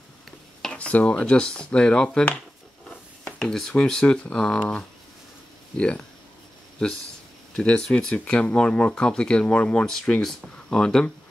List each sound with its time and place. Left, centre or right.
0.6 s speech: centre
3.5 s speech: centre
7.5 s speech: centre